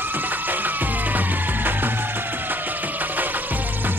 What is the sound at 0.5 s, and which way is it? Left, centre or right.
Music, right.